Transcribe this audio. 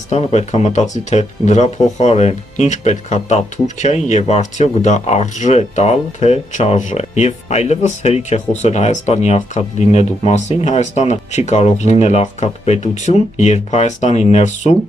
Հայաստանը պետք է մտածի, թե դրա փոխարեն ինչ պետք է տա Թուրքիային եւ արդյոք դա արժե տալ, թե չարժե։ Եվ այլևս հերիք է խոսել Հայաստանի աղքատ լինելու մասին։ Հայաստանը չի կարող լինել աղքատ պետություն, երբ Հայաստանի ներսում